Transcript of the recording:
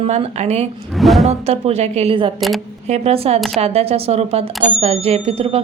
आणि मरणोत्तर पूजा केली जाते. हे प्रसाद श्राद्धाच्या स्वरूपात असतात, जे पितृपक्ष.